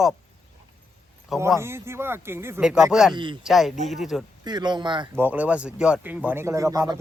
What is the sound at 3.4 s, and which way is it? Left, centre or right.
Speech, centre.